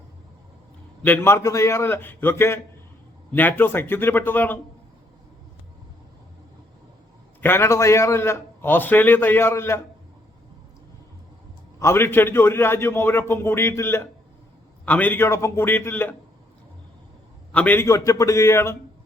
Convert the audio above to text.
Denmark തയ്യാറല്ല. ഇതൊക്കെ NATO സഖ്യത്തിൽപ്പെട്ടതാണ്. Canada തയ്യാറല്ല, ഓസ്ട്രേലിയ തയ്യാറല്ല. അവർ ക്ഷണിച്ച ഒരു രാജ്യവും അവരൊപ്പം കൂടിയിട്ടില്ല, അമേരിക്കയോടൊപ്പം കൂടിയിട്ടില്ല. അമേരിക്ക ഒറ്റപ്പെടുകയാണ്.